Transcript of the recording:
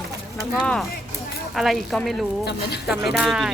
แล้วก็อะไรอีกก็ไม่รู้จำไม่ได้